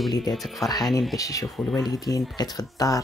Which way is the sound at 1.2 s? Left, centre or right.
Left.